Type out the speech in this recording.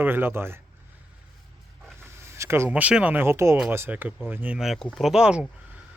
Виглядає. Я ж кажу, машина не готувалася ні на яку продажу.